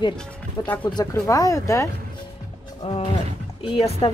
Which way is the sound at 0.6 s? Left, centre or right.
Left.